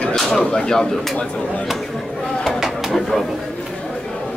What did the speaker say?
Like y'all do. My brother.